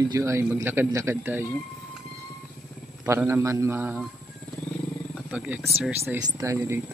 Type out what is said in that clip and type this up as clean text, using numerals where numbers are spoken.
Video ay maglakad-lakad tayo para naman makapag-exercise tayo dito.